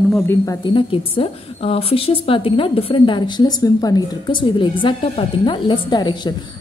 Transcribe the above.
அப்படின்னு பார்த்தீங்கன்னா kids fishes பார்த்தீங்கன்னா டிஃப்ரெண்ட் டைரக்ஷனில் ஸ்விம் பண்ணிட்டு இருக்கு. ஸோ இதில் எக்ஸாக்டாக பார்த்தீங்கன்னா லெஃப்ட் டைரக்ஷன்.